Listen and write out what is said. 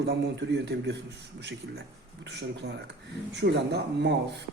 Buradan monitörü yönetebiliyorsunuz bu şekilde. Bu tuşları kullanarak. Şuradan da mouse,